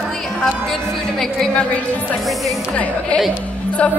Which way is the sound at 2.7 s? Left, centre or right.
Left.